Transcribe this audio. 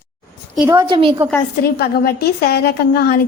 ఈరోజు మీకు ఒక స్త్రీ పగబట్టి శారీరకంగా హాని.